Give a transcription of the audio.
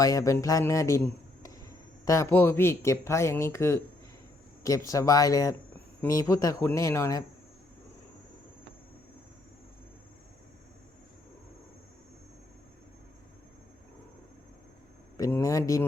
ไปครับเป็นพระเนื้อดิน ถ้าพวกพี่เก็บพระอย่างนี้คือ เก็บสบายเลยครับ มีพุทธคุณแน่นอนครับ เป็นเนื้อดิน